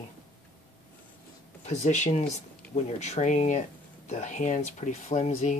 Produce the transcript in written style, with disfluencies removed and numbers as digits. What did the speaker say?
Positions when you're training it, the hand's pretty flimsy.